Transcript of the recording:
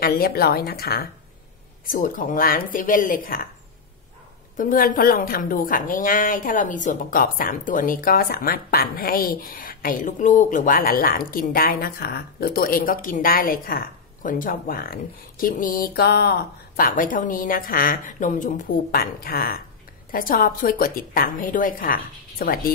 อันเรียบร้อยนะคะ สูตรของร้านเซเว่นเลยค่ะ เพื่อนๆทดลองทำดูค่ะง่ายๆถ้าเรามีส่วนประกอบ3ตัวนี้ก็สามารถปั่นให้ไอ้ลูกๆหรือว่าหลานๆกินได้นะคะหรือตัวเองก็กินได้เลยค่ะคนชอบหวานคลิปนี้ก็ฝากไว้เท่านี้นะคะนมชมพูปั่นค่ะถ้าชอบช่วยกดติดตามให้ด้วยค่ะสวัสดี